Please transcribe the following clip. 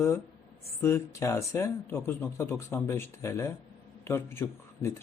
Sığ kase 9.95 TL, 4,5 litre.